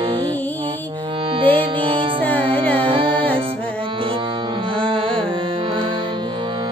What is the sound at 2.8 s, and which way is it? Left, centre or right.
Music, right.